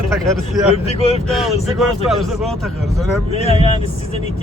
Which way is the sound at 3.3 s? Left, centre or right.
Centre.